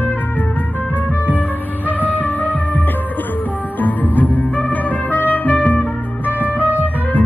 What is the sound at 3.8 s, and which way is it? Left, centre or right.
Music, left.